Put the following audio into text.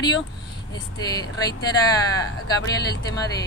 Reitera Gabriel el tema de